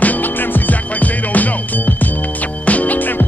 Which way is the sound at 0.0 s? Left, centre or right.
Left.